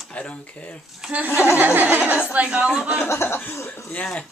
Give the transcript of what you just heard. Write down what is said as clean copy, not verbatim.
I don't care. You just like all of them? Yeah.